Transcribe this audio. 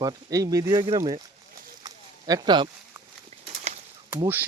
এই মেদিয়া গ্রামে একটা মসজিদ।